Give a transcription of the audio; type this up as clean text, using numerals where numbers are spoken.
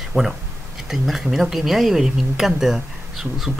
Bueno, esta imagen, mirá que mirá Everest, me encanta su.